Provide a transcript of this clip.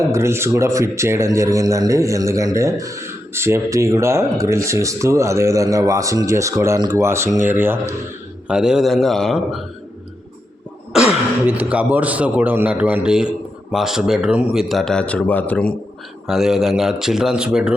Grills కూడా fit చేయడం జరిగిందండి. ఎందుకంటే సేఫ్టీ కూడా గ్రిల్స్ ఇస్తూ, అదేవిధంగా వాషింగ్ చేసుకోవడానికి వాషింగ్ ఏరియా, అదేవిధంగా విత్ కబోర్డ్స్తో కూడా ఉన్నటువంటి master bedroom with attached bathroom, అదేవిధంగా చిల్డ్రన్స్ బెడ్రూమ్.